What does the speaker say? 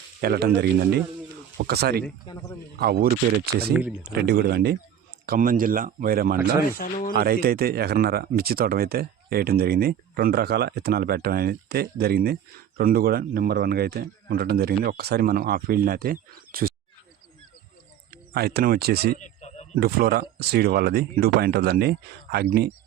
వెళ్ళటం జరిగిందండి. ఒక్కసారి ఆ ఊరి పేరు వచ్చేసి రెడ్డిగూడెం అండి, ఖమ్మం జిల్లా వైరా మండలం. ఆ రైతు అయితే ఎకరన్నర మిర్చి తోట అయితే వేయటం జరిగింది. రెండు రకాల విత్తనాలు పెట్టడం అయితే జరిగింది. రెండు కూడా నెంబర్ 1గా అయితే ఉండటం జరిగింది. ఒక్కసారి మనం ఆ ఫీల్డ్ని అయితే చూసి, ఆ విత్తనం వచ్చేసి డుఫ్లోరా సీడ్ వాళ్ళది, do point అండి. అగ్ని.